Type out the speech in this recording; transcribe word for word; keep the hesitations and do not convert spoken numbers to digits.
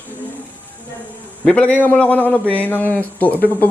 Be, palagay nga muna ako ng ano, be, ng... To, be, pa-